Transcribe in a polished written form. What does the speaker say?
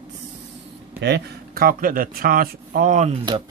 Okay, calculate the charge on the